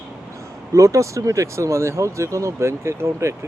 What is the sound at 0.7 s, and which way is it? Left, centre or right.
Speech, right.